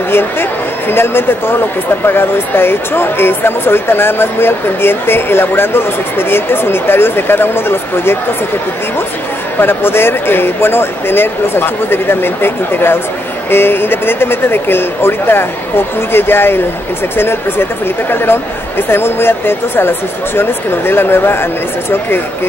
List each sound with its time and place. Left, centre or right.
0.1 s speech: left
9.6 s speech: left